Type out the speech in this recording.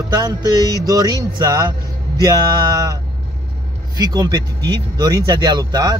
Important e dorința de a fi competitiv, dorința de a lupta.